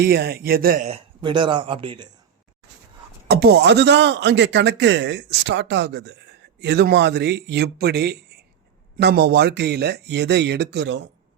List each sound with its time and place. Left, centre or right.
0.0 s speech: right
0.9 s speech: right
3.2 s a man's voice: right